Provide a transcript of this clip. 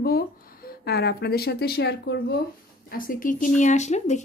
আর আপনাদের সাথে শেয়ার করব আজকে কি কি নিয়ে আসলো দেখি।